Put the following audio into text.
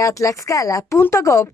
Tlaxcala.gov.